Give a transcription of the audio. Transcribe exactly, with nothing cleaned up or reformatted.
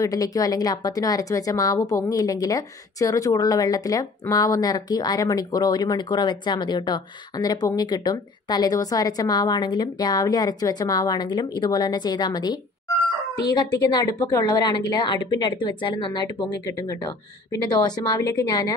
ഇഡലിക്കോ അല്ലെങ്കിൽ അപ്പത്തിനോ അരച്ച് വെച്ച മാവ് പൊങ്ങിയില്ലെങ്കിൽ ചെറു ചൂടുള്ള വെള്ളത്തിൽ മാവൊന്ന് ഇറക്കി അരമണിക്കൂറോ ഒരു മണിക്കൂറോ വെച്ചാൽ മതി കേട്ടോ. അന്നേരം പൊങ്ങിക്കിട്ടും. തലേദിവസം അരച്ച മാവാണെങ്കിലും രാവിലെ അരച്ച് വെച്ച മാവാണെങ്കിലും ഇതുപോലെ തന്നെ ചെയ്താൽ മതി. തീ കത്തിക്കുന്ന അടുപ്പൊക്കെ ഉള്ളവരാണെങ്കിൽ അടുപ്പിന്റെ അടുത്ത് വെച്ചാലും നന്നായിട്ട് പൊങ്ങിക്കിട്ടും കേട്ടോ. പിന്നെ ദോശമാവിലേക്ക് ഞാൻ